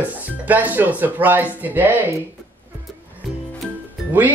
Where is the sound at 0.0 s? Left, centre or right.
Right.